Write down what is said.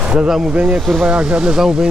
Za zamówienie, kurwa, jak żadne zamówienie.